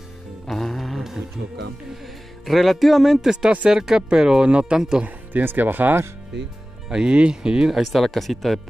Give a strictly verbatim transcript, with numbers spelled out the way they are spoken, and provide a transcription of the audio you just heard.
Ah. Mucho campo. Relativamente está cerca, pero no tanto. Tienes que bajar. Sí. Ahí, ir, ahí está la casita de